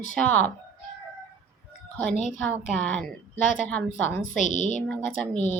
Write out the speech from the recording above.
ชอบ คนให้เข้ากัน เราจะทำสองสีมันก็จะมี